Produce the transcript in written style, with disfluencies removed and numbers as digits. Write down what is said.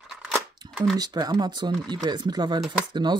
Und nicht bei Amazon. eBay ist mittlerweile fast genauso.